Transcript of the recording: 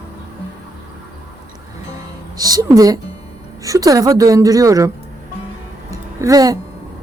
Şimdi şu tarafa döndürüyorum ve